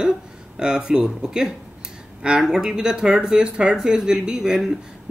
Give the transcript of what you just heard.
the floor. Okay, and what will be the third phase? Third phase will be when